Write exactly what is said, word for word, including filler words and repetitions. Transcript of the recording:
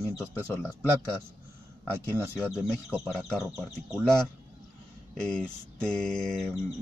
quinientos pesos las placas aquí en la Ciudad de México para carro particular. Este,